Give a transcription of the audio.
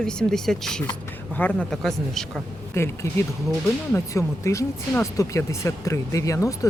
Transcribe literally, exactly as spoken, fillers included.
вісімдесят шість. Гарна така знижка. Тельки від Глобино на цьому тижні ціна сто п'ятдесят три дев'яносто.